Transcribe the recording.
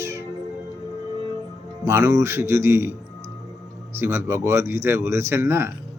মানুষ যদি শ্রীমদ্ ভগবদ গীতায় বলেছেন না,